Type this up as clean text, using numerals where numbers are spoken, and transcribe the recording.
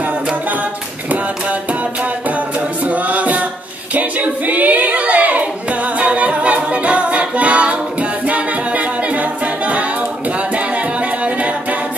Can't you feel it?